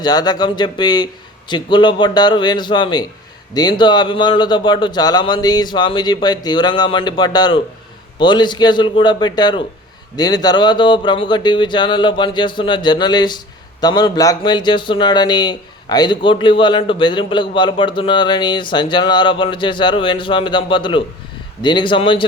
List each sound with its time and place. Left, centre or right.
0.0 s speech: centre